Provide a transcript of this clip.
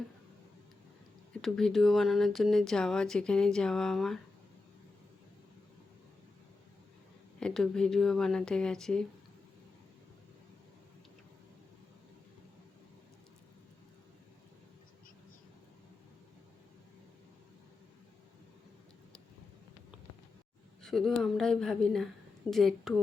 একটু ভিডিও বানানোর জন্য যাওয়া, যেখানে যাওয়া আমার একটু ভিডিও বানাতে গেছি। শুধু আমরাই ভাবি না যে একটু।